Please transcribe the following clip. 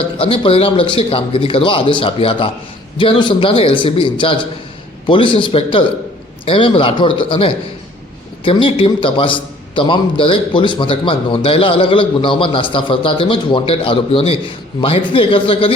અને પરિણામલક્ષી કામગીરી કરવા આદેશ આપ્યા હતા. જે અનુસંધાને LCB in charge police inspector M M Rathod અને તેમની ટીમ તપાસ તમામ દરેક પોલીસ મથકમાં નોંધાયેલા અલગ અલગ ગુનાઓમાં નાસતા ફરતા તેમજ વોન્ટેડ આરોપીઓની માહિતી એકત્ર કરી.